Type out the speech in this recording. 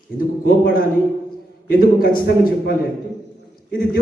ఎందుకు కోపడాలి, ఎందుకు ఖచ్చితంగా చెప్పాలి అంటే ఇది.